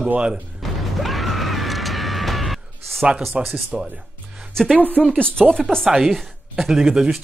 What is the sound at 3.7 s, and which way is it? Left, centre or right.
Speech, centre.